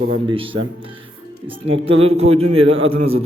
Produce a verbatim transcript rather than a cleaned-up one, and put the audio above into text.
Olan bir işlem. Noktaları koyduğum yere adınızı,